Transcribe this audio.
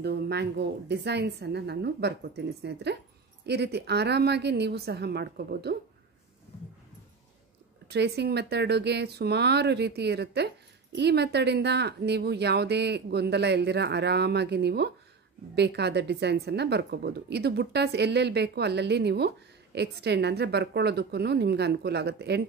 Mango ಡಿಸೈನ್ಸನ್ನು ನಾನು ಬರ್ಕೋತೀನಿ ಸ್ನೇಹಿತರೆ. ಈ ರೀತಿ ಆರಾಮಾಗಿ ನೀವು ಸಹ ಮಾಡ್ಕೋಬೋದು. ಟ್ರೇಸಿಂಗ್ ಮೆಥಡ್ಗೆ ಸುಮಾರು ರೀತಿ ಇರುತ್ತೆ. ಈ ಮೆಥಡಿಂದ ನೀವು ಯಾವುದೇ ಗೊಂದಲ ಇಲ್ದಿರ ಆರಾಮಾಗಿ ನೀವು ಬೇಕಾದ ಡಿಸೈನ್ಸನ್ನು ಬರ್ಕೋಬೋದು. ಇದು ಬುಟ್ಟಾಸ್ ಎಲ್ಲೆಲ್ಲಿ ಬೇಕೋ ಅಲ್ಲಲ್ಲಿ ನೀವು ಎಕ್ಸ್ಟೆಂಡ್ ಅಂದರೆ ಬರ್ಕೊಳ್ಳೋದಕ್ಕೂ ನಿಮ್ಗೆ ಅನುಕೂಲ ಆಗುತ್ತೆ.